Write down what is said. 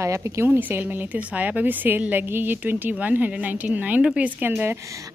साया पे क्यों नहीं सेल मिलनी थी, साया पे भी सेल लगी। ये 2199 रुपीज़ के अंदर है।